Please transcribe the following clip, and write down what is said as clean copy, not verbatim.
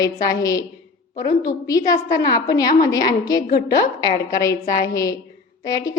आहे. परंतु पीत असताना आपण यामध्ये आणखी एक घटक ॲड करायचा आहे. तर या ठिकाणी.